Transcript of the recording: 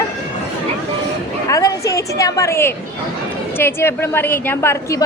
അതല്ല ചേച്ചി, ഞാൻ പറയേ, ചേച്ചി എപ്പോഴും പറയേ ഞാൻ ബർക്കി.